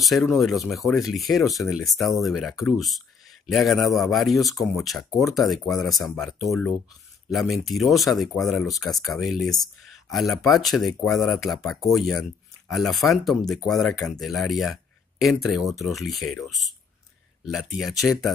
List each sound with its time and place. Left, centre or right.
0.0 s speech: centre